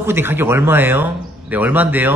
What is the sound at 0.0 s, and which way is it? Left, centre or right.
Speech, centre.